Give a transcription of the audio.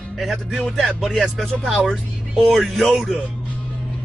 And have to deal with that, but he has special powers, or Yoda.